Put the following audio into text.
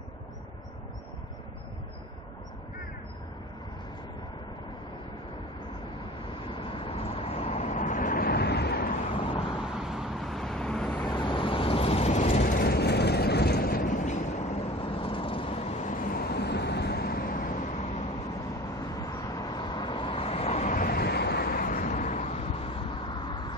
(no speech)